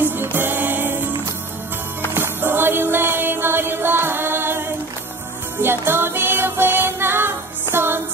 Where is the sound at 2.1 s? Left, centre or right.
Right.